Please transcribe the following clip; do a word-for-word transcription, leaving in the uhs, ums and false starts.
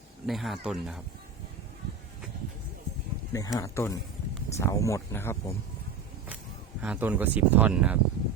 ได้ห้าต้นนะครับ ได้ห้าต้นเสาหมดนะครับผม ห้าต้นก็สิบท่อนนะครับ